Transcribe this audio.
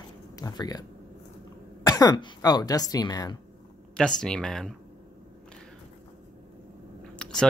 I forget. Oh, Destiny Man. Destiny Man. So